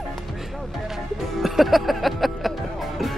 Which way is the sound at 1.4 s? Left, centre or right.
Centre.